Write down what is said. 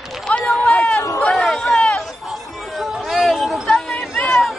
Olha o S, olha o S! Também.